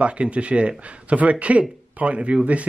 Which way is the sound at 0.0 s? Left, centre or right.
Right.